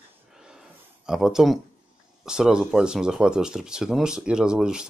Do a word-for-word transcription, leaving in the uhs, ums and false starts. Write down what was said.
А потом сразу пальцем захватываешь трапециевидную мышцу и разводишь в